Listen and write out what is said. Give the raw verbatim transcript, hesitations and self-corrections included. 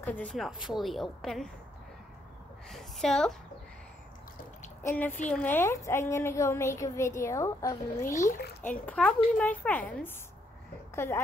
'Cause it's not fully open. So, in a few minutes, I'm gonna go make a video of me and probably my friends, 'cause I